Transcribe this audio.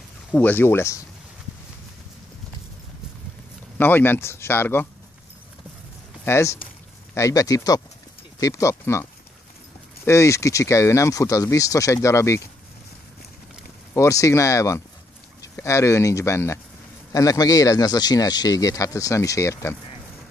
Hú, ez jó lesz. Na, hogy ment, sárga? Ez? Egybe, tip-top? Tip-top? Na. Ő is kicsike, ő nem fut, az biztos egy darabig. Orszigna el van. Csak erő nincs benne. Ennek meg érezni ezt a sinességét, hát ezt nem is értem.